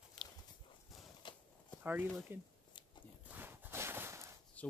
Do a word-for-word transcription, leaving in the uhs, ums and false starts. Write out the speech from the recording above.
Hardy looking. Yeah. So.